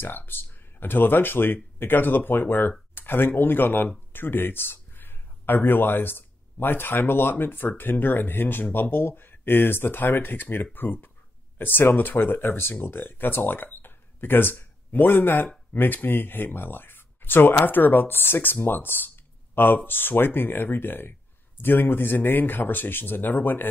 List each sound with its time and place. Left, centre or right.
0.0 s speech: left